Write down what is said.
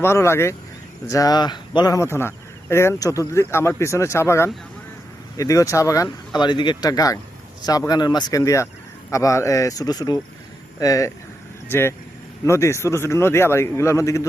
ভালো লাগে যা বলার মতো না। এই দেখেন চতুর্দিক আমার পিছনে চা বাগান, এদিকেও চা বাগান, আবার এদিকে একটা গাং, চা বাগানের মাঝখান দিয়া আবার ছোটো ছোটো যে নদী, ছোটো ছোটো নদী, আবার এগুলোর মধ্যে কিন্তু।